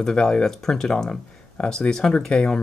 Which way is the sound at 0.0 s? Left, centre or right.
Centre.